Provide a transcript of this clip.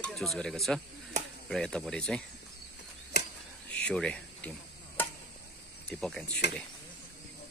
Choose गरेको छ र यतापट्टि चाहिँ Shaurya team, Deepak and Shaurya.